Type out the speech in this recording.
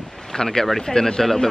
Kind of get ready for dinner, do a little bit.